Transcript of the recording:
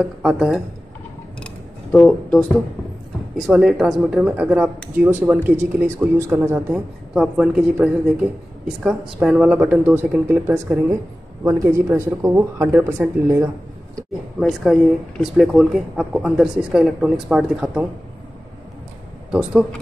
तक आता है। तो दोस्तों, इस वाले ट्रांसमीटर में अगर आप 0 से 1 kg के लिए इसको यूज़ करना चाहते हैं तो आप 1 kg pressure देके इसका स्पैन वाला बटन 2 सेकंड के लिए प्रेस करेंगे, 1 kg pressure को वो 100% ले लेगा। तो मैं इसका ये डिस्प्ले खोल के आपको अंदर से इसका इलेक्ट्रॉनिक्स पार्ट दिखाता हूँ। दोस्तों।